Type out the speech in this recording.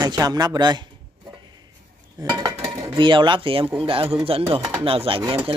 200 nắp vào đây. Video lắp thì em cũng đã hướng dẫn rồi, lúc nào rảnh em sẽ.